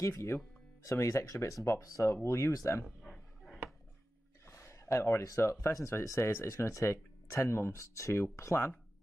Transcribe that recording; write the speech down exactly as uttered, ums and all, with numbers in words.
Give you some of these extra bits and bobs, so we'll use them um, already. So first things first, it says it's gonna take ten months to plan.